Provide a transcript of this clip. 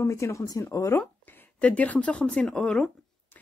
250 اورو، تدير 55 اورو.